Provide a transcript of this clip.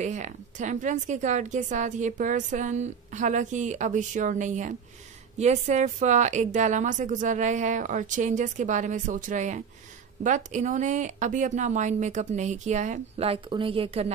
है। टेम्परेंस के कार्ड के साथ ये पर्सन हालांकि अभी श्योर नहीं है, ये सिर्फ एक डायलेमा से गुजर रहे हैं और चेंजेस के बारे में सोच रहे हैं, बट इन्होंने अभी अपना माइंड मेकअप नहीं किया है, लाइक उन्हें ये करना।